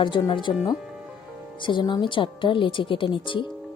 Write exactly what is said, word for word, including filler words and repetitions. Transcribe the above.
চারজনের জন্য, সেজন্য আমি চারটা লেচি কেটে নিচ্ছি।